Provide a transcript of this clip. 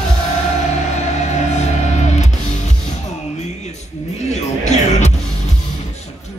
Oh, me, it's me again. Yes, I do.